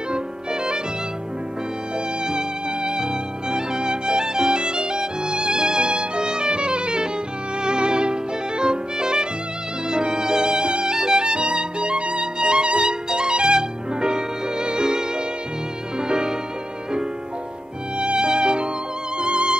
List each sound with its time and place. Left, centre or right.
0.1 s music: right
2.2 s music: right
7.6 s violin: right
9.8 s music: right
17.9 s music: right